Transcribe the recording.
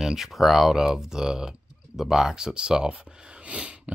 Inch proud of the box itself.